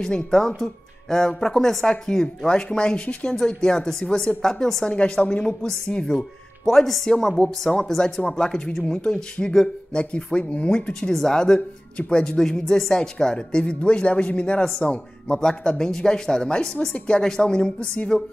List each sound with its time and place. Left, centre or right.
0.0 s speech: centre
10.9 s speech: centre; by 14.6 s left
14.6 s speech: centre
14.9 s speech: centre